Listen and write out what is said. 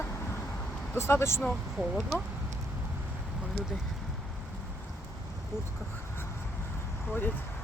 Достатньо холодно. Вон люди в куртках ходять.